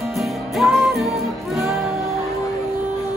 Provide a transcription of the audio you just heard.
Let 'em grow.